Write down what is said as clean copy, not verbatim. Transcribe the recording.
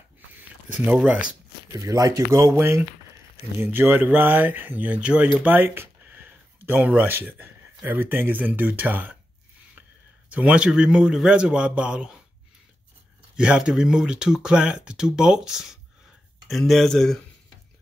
There's no rush. If you like your Goldwing and you enjoy the ride and you enjoy your bike, don't rush it. Everything is in due time. So once you remove the reservoir bottle, you have to remove the two bolts, and there's a